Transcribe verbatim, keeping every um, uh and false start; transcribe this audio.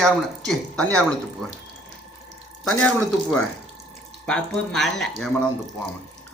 யார் மேலே? சி, தண்ணி யார் மேலே துப்புவேன்? தண்ணி யார் மேலே துப்புவேன்? பப்பு மலை. என் மேலே தான் துப்புவான் அவன்.